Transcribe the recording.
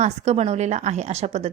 Mask बनवलेला आहे अशा पद्धतीने.